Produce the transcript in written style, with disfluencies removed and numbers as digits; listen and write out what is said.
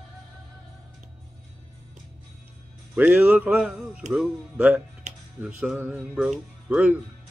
Well, the clouds rolled back, the sun broke through.